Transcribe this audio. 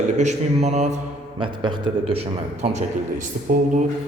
55 min manat. Mətbəxdə də döşəmə tam şəkildə istipoldur.